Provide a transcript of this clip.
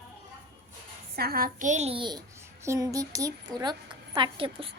6 के लिए हिंदी की पूरक पाठ्यपुस्तक.